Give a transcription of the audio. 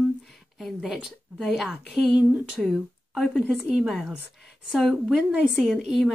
and that they are keen to open his emails. So when they see an email